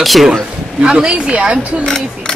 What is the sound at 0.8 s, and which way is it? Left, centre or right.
Speech, right.